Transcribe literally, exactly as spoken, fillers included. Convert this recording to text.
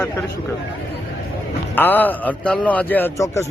કરી શું કહેવું? આ હડતાલનો આજે ચોક્કસ.